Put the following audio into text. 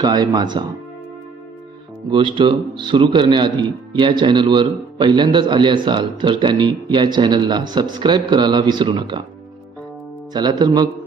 गाय माझा. गोष्ट सुरू करण्याआधी या चॅनलवर पहिल्यांदाच आले असाल तर त्यांनी या चॅनलला सबस्क्राईब करायला विसरू नका. चला तर मग.